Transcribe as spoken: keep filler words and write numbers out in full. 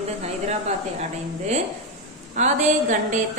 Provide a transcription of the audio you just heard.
ஹைதராபாத்தை அடைந்து आधे घंटे.